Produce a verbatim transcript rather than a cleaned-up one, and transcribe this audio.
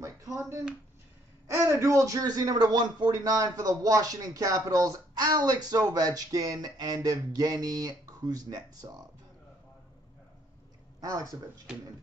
Mike Condon. And a dual jersey number to one forty-nine for the Washington Capitals, Alex Ovechkin and Evgeny Kuznetsov. Alex Ovechkin and